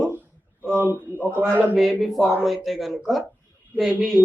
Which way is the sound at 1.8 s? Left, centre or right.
Centre.